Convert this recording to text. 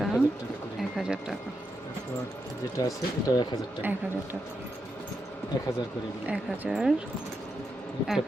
1000 টাকা করে। 1000 টাকা। তারপর যেটা আছে এটাও 1000 টাকা। 1000 টাকা। 1000 করে এগুলো। 1000। একটা।